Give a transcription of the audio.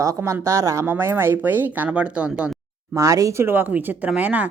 లోకమంతా రామమయం అయిపోయి కనబడుతోంది. మారీచుడు ఒక విచిత్రమైన